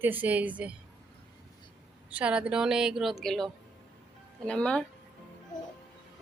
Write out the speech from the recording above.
এই যে সারাদিন অনেক রোদ গেল, তাই না মা?